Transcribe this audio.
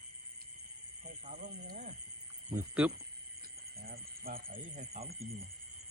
ให้ขาวลงนะ มือตึ๊บ ครับมาไผให้ขาวกินอยู่